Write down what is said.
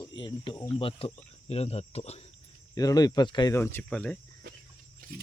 8, 9, ಇದೊಂದು 10. ಇದರಲ್ಲೂ 20 ಕಾಯಿ ಇದೆ ಒಂದು ಚಿಪ್ಪಲ್ಲಿ.